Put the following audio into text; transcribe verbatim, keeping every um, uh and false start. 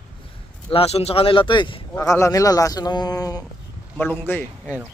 Lason sa kanila to eh. Akala nila lason ng malunggay eh. Ayun, oh.